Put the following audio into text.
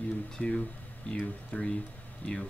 U2, U3, U.